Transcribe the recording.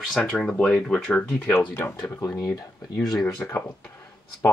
Centering the blade, which are details you don't typically need, but usually there's a couple spots.